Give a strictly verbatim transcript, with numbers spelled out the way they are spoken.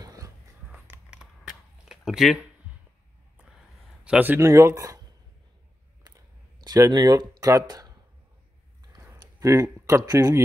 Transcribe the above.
Ok. Sa se New York. Se New York kat kat fevriye.